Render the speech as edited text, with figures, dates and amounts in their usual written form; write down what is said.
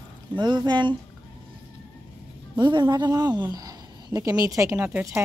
Moving right along. Look at me taking out their tag.